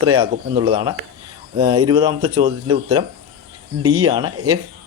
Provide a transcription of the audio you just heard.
എത്രയാകും എന്നുള്ളതാണ്. 20-ാമത്തെ ചോദ്യത്തിന്റെ ഉത്തരം ഡി ആണ്, എഫ്.